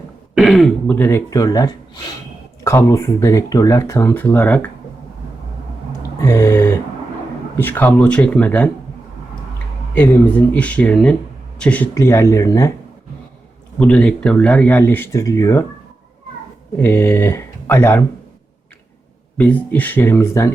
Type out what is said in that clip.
Bu dedektörler, kablosuz dedektörler tanıtılarak hiç kablo çekmeden evimizin, iş yerinin çeşitli yerlerine bu dedektörler yerleştiriliyor. Alarm. Biz iş yerimizden